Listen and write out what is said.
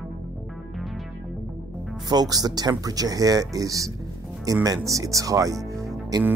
Folks, the temperature here is immense. It's high. In